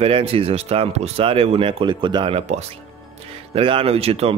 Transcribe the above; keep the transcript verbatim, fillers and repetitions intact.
Konferenciji za štampu u Sarajevu nekoliko dana posle. Draganović je tom